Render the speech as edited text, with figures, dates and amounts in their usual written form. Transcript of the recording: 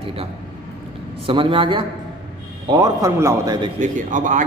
Theta. समझ में आ गया? और फार्मूला होता है, देखिए अब आगे।